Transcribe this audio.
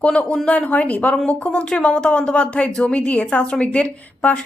কোনো উন্নয়ন হয়নি, বরং মুখ্যমন্ত্রী মমতা বন্দ্যোপাধ্যায় জমি দিয়ে চা শ্রমিকদের পাশে।